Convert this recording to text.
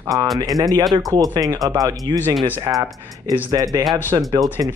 And then the other cool thing about using this app is that they have some built-in